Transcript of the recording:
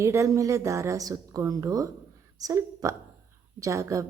Needle ಮೇಲೆ ದಾರ ಸುತ್ತಕೊಂಡು ಸ್ವಲ್ಪ ಜಾಗ.